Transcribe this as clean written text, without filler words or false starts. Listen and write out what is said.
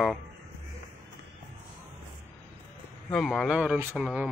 மழை வரும்னு சொன்னாங்க.